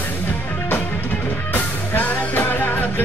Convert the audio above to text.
タラタラ。